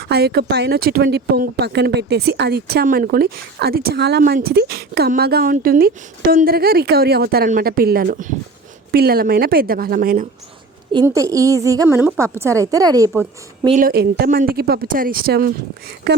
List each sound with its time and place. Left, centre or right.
0.0 s speech: right
10.9 s a woman's voice: centre
13.7 s speech: right